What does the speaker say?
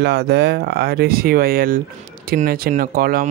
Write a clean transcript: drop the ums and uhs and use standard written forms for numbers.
இல்லாத அரிசி வயல், சின்ன சின்ன குளம்.